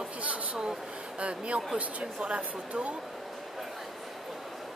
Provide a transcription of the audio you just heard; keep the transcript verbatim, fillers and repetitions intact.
Qui se sont euh, mis en costume pour la photo.